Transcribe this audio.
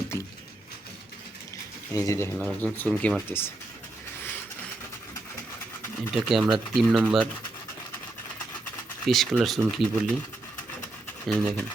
এই যে দেখেন, আরেকজন চুমকি মারতেছে। এটাকে আমরা 3 নম্বর পিস কালার চুমকি বলি। এই দেখেন।